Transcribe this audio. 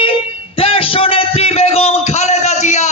দেশনেত্রী বেগম খালেদা জিয়া।